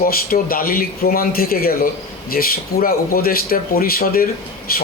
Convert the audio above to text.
স্পষ্ট দালিলিক প্রমাণ থেকে গেল যে পুরা উপদেষ্টা পরিষদের।